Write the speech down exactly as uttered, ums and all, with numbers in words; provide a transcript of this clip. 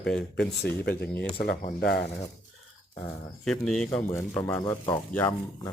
ไปเป็นสีไปอย่างนี้สำหรับ Honda นะครับ อ่าคลิปนี้ก็เหมือนประมาณว่าตอกย้ำนะ